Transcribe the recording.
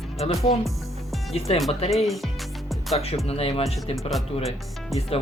Телефон, дістаємо батареї, так, щоб на неї менше температури.